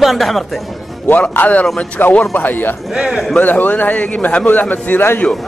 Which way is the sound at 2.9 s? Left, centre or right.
Centre.